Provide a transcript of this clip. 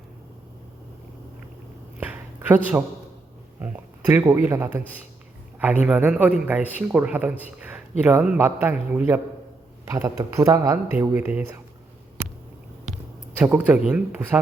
그렇죠. 들고 일어나든지 아니면은 어딘가에 신고를 하든지 이런 마땅히 우리가 받았던 부당한 대우에 대해서 적극적인 보상.